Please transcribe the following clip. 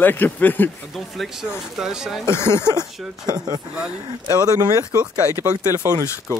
Lekker pik. Don flexen als we thuis zijn. Shirtje, Ferrari. En wat heb ik nog meer gekocht? Kijk, ik heb ook een telefoonhoesje gekocht.